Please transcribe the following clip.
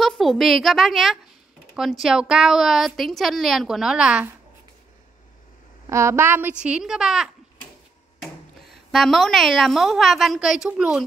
Phủ bì các bác nhé. Còn chiều cao tính chân liền của nó là 39 các bác ạ. Và mẫu này là mẫu hoa văn cây trúc lùn.